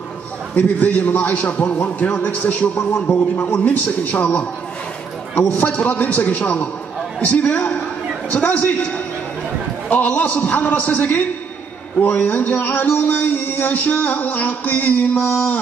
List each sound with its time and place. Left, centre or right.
0.6 s speech: left
5.5 s a man's voice: left